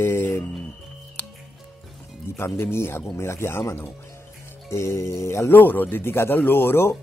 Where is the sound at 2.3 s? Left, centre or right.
Left.